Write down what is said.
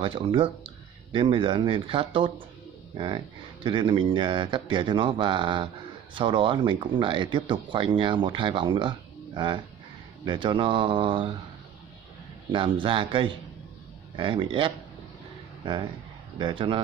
Vào chậu nước đến bây giờ nên khá tốt. Đấy. Cho nên là mình cắt tỉa cho nó và sau đó mình cũng lại tiếp tục khoanh một hai vòng nữa. Đấy. Để cho nó làm ra cây. Đấy, mình ép. Đấy, để cho nó.